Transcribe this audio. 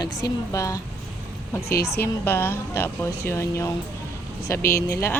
Nagsimba, magsisimba, tapos yun yung sasabihin nila,